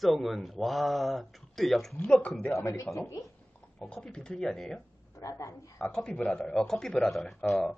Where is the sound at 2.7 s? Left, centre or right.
Left.